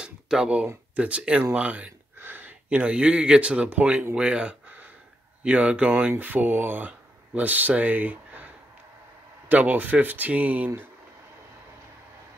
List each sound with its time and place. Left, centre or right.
0.0 s a sound: centre
0.9 s speech: right
2.2 s a sound: right
2.7 s speech: right
6.1 s speech: right
9.5 s speech: right